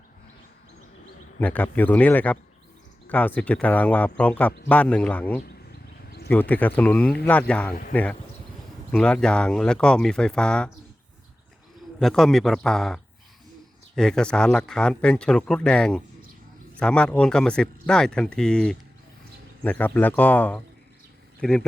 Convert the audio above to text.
นะครับอยู่ตรงนี้เลยครับ 97 ตารางวาพร้อมกับบ้านหนึ่งหลัง อยู่ติดกับถนนลาดยางเนี่ยฮะ ถนนลาดยางแล้วก็มีไฟฟ้า แล้วก็มีประปา เอกสารหลักฐานเป็นโฉนดครุฑแดง สามารถโอนกรรมสิทธิ์ได้ทันที นะครับ แล้วก็ ที่ดิน